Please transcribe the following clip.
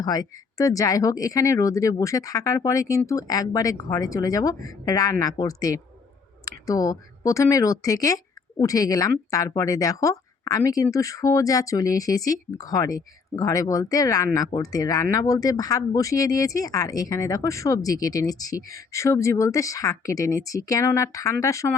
হয়। তো যাই হোক, এখানে রোদ্রে বসে থাকার পরে কিন্তু একবারে ঘরে চলে যাব রান্না করতে। তো প্রথমে রোদ থেকে উঠে গেলাম, তারপরে দেখো আমি কিন্তু সোজা চলে এসেছি ঘরে। ঘরে বলতে রান্না করতে, রান্না বলতে ভাত বসিয়ে দিয়েছি। আর এখানে দেখো সবজি কেটে নিচ্ছি, সবজি বলতে শাক কেটে নিচ্ছি, কেননা ঠান্ডার সময়।